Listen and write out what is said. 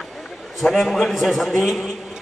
सलेमगढ़ से संदीप।